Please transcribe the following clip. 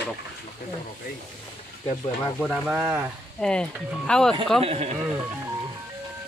Kebe magbo nama. Awo kom.